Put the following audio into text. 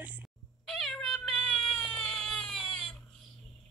Pyramids!